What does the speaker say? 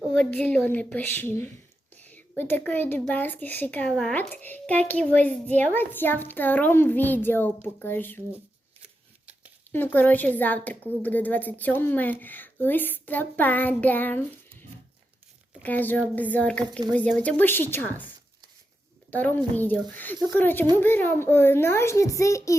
Вот зеленый почти. Вот такой дубайский шоколад. Как его сделать, я в втором видео покажу. Ну, короче, завтра, коли буде 27 листопада. Покажу обзор, как его сделать. Або сейчас. В втором видео. Ну, короче, мы берем ножницы и